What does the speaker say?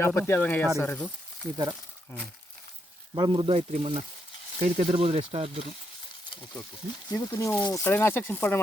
ಪತ್ತಿ ಆದಂಗೆ ಆಗ್ಯದ ಸರ್ ಇದು. ಈ ಥರ. ಭಾಳ ಮೃದು ಐತ್ರಿ ಮಣ್ಣ, ಕೈಲಿ ಕೆದರ್ಬೋದು ರೀ ಎಷ್ಟಾದ್ರು. ಓಕೆ, ಇದಕ್ಕೆ ನೀವು ಕಳೆನಾಶಕ ಸಿಂಪಡಣೆ.